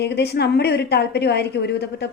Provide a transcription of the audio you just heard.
ഏകദേശം നമ്മുടെ ഒരു താല്പര്യമായിരിക്കും ഒരുവിധപ്പെട്ട.